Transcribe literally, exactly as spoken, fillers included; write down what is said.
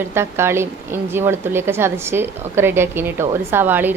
ഒരു തക്കാളിയും ഇഞ്ചിയും വെളുത്തുള്ളിയൊക്കെ ചതച്ച് ഒക്കെ റെഡിയാക്കിന് കേട്ടോ. ഒരു സവാള.